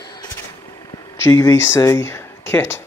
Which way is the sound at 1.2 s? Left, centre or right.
Centre.